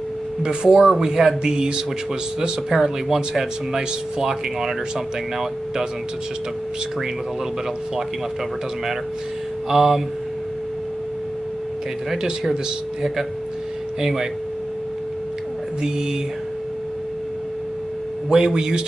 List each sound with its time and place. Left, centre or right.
0.4 s a man's voice: right
9.7 s speech: centre
12.1 s speech: centre
18.3 s a man's voice: centre